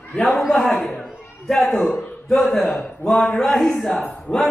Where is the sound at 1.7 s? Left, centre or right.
Left.